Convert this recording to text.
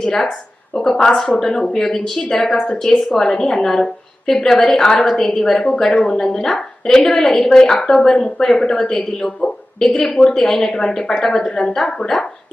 Xerox, ఒక pass ఫోటోను ఉపయోగించి దరఖాస్తు చేసుకోవాలని అన్నారు. ఫిబ్రవరి 6వ తేదీ వరకు గడువు ఉన్నందున 2020 అక్టోబర్ 31వ తేదీలోపు డిగ్రీ పూర్తి అయినటువంటి పట్టభద్రులంతా కూడా.